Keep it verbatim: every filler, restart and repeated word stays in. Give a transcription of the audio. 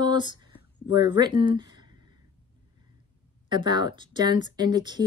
Were written about Jen's indicating.